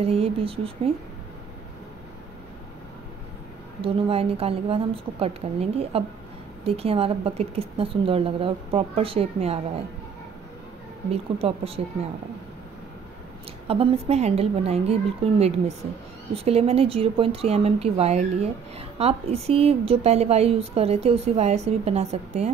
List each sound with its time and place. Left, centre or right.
0.0 s speech: right
3.8 s speech: right
11.1 s speech: right
13.7 s speech: right